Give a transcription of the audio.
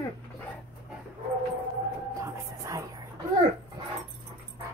Thomas says hi, Yuri.